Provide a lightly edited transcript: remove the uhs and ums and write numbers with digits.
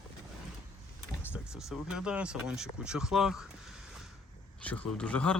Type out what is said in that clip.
Ось так це все виглядає. Салончик у чохлах. Чохли в дуже гарному.